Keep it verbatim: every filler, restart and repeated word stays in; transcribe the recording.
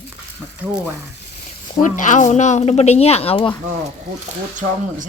มักทั่ว ขุดเอาเนาะเราบ่ได้ย่างเอาบ่ บ่คูดคูดช่องมือ.